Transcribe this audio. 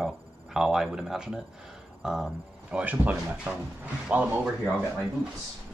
how I would imagine it. Oh, I should plug in my phone. While I'm over here, I'll get my boots.